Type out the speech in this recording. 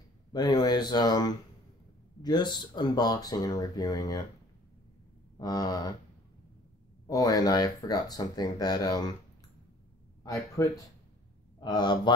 But anyways, just unboxing and reviewing it. Oh, and I forgot something that I put